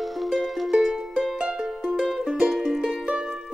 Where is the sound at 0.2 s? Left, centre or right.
Centre.